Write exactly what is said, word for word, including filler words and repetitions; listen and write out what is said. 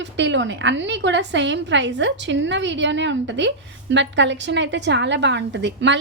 ఫిఫ్టీలోనే అన్నీ కూడా same price. చిన్న వీడియోనే ఉంటుంది, బట్ కలెక్షన్ అయితే చాలా బాగుంటుంది. మళ్ళీ.